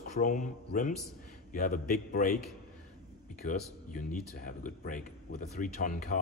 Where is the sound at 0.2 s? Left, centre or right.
Left.